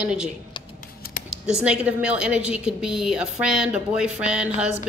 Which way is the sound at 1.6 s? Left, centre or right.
Centre.